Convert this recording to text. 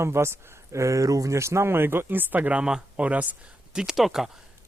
Was również na mojego Instagrama oraz TikToka.